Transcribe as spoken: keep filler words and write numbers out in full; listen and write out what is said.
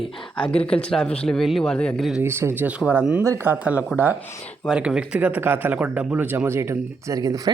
Agriculture ఆఫీసులో వెళ్ళి వారి అగ్రి రిజిస్ట్రేషన్ చేసుకుని వారందరి ఖాతాల్లో కూడా, వారి యొక్క వ్యక్తిగత ఖాతాల్లో కూడా డబ్బులు జమ చేయడం జరిగింది ఫ్రెండ్స్.